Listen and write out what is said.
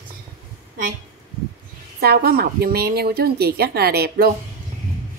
Đây, sau có mộc dùm em nha cô chú anh chị, rất là đẹp luôn.